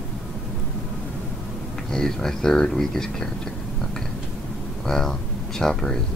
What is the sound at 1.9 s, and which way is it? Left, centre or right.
Speech, centre.